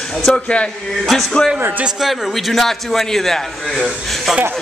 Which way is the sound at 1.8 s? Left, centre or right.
Centre.